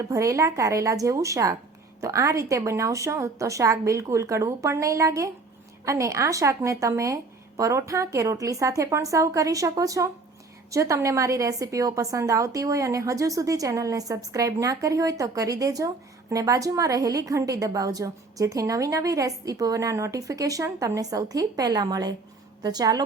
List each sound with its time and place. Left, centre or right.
0.1 s a woman's voice: centre